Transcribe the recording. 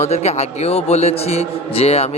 তোমাদেরকে আগেও বলেছি যে আমি।